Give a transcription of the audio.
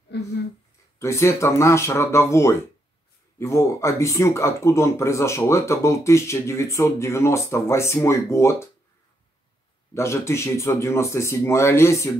Угу. То есть это наш родовой. Его объясню, откуда он произошел. Это был 1998 год, даже 1997 Олесе.